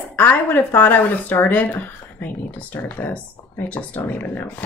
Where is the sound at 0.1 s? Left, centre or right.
Left.